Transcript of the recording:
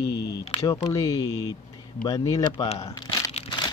Chocolate, vanilla pa.